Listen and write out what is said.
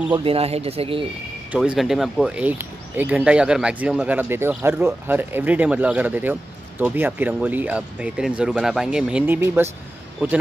Homework देना है, जैसे कि 24 घंटे में आपको एक घंटा ही अगर मैक्सिमम अगर आप देते हो, हर एवरी डे मतलब अगर देते हो तो भी आपकी रंगोली आप बेहतरीन ज़रूर बना पाएंगे। मेहंदी भी बस उतना।